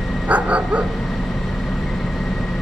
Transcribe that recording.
(no speech)